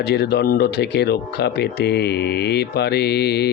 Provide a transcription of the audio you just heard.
দণ্ড থেকে রক্ষা পেতে পারে।